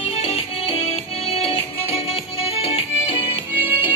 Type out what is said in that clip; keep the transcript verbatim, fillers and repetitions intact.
(no speech)